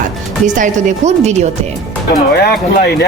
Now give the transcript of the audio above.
বিস্তারিত দেখুন ভিডিওতে। এক লাইন।